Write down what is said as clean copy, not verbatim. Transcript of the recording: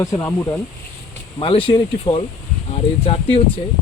হচ্ছে rambutan, Malaysian একটি ফল। আর এই জাতটি হচ্ছে